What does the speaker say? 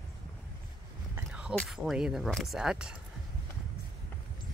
And hopefully the rosette.